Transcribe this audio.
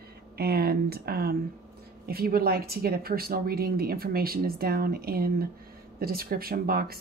And if you would like to get a personal reading, the information is down in the description box.